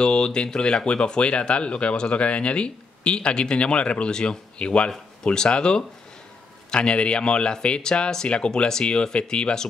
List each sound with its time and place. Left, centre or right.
0.0 s speech: centre